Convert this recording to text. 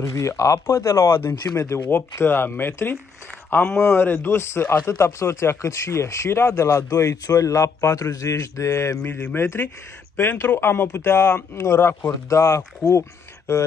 Apă de la o adâncime de 8 metri. Am redus atât absorpția cât și ieșirea de la 2 țoli la 40 de milimetri pentru a mă putea racorda cu